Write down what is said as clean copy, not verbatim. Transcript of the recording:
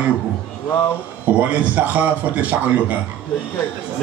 Wa li saxaafati sa'yuha.